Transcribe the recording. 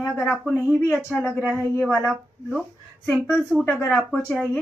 अगर आपको नहीं भी अच्छा लग रहा है ये वाला look, simple suit अगर आपको चाहिए।